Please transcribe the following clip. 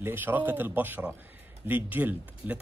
لإشراقة البشرة، للجلد.